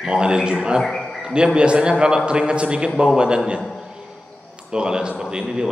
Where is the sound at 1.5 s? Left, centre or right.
Centre.